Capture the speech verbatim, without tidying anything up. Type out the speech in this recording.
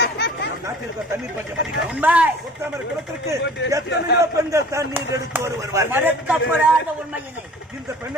நம் நாட்டில் இருக்கிற தண்ணீர் பஞ்சம் அதிகம். உண்மை. முத்தாமரை குளத்திற்கு எத்தனையோ பெண்கள் தண்ணீர் எடுத்து வருவார்கள். மறுக்கப்படாத உண்மை இது. இந்த பெண்ணை.